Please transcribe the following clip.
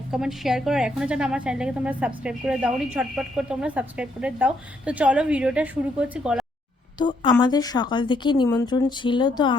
Comment, share করো। আর এখনও যেন আমার চ্যানেলটাকে তোমরা সাবস্ক্রাইব করে দাওনি, ঝটপট করে তোমরা সাবস্ক্রাইব করে দাও। তো চলো ভিডিওটা শুরু করছি। গলা তো আমাদের সকাল থেকেই নিমন্ত্রণ ছিল, তো।